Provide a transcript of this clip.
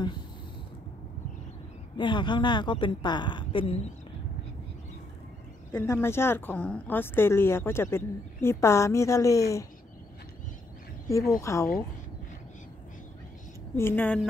เนี่ยค่ะข้างหน้าก็เป็นป่าเป็นธรรมชาติของออสเตรเลียก็จะเป็นมีป่ามีทะเล มีภูเขา มีเนิน